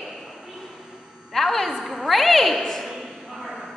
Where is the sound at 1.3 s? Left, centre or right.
Centre.